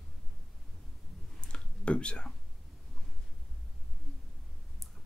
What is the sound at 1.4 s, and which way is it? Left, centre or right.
Whispering, left.